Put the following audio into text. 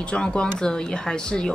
底妆光泽也还是有。